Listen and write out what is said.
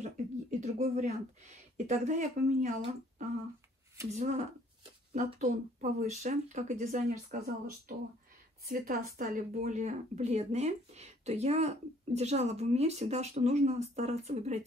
И другой вариант. И тогда я поменяла, взяла на тон повыше, как и дизайнер сказала, что цвета стали более бледные, то я держала в уме всегда, что нужно стараться выбирать.